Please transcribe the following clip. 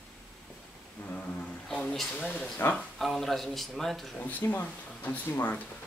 А он не снимает разве? А? А он разве не снимает уже? Он снимает. Он снимает.